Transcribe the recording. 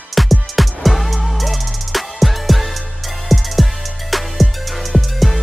(no speech)